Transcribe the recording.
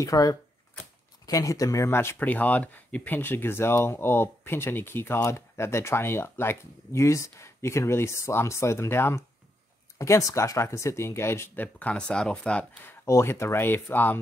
Crow can hit the mirror match pretty hard. You pinch a Gazelle or pinch any key card that they're trying to like use, you can really slow them down. Against Sky Strikers, hit the engage, they're kind of sad off that, or hit the Ray.